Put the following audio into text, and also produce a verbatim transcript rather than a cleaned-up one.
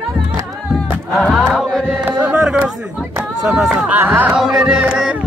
ሰፋ አድርገው እስኪ ሰፋ ሰፋ።